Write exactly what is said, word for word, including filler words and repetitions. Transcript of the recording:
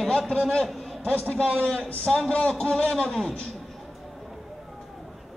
Vatrene postigao je Sandro Kulenović.